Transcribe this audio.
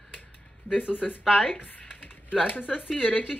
De sus spikes. Lo haces así, derecha,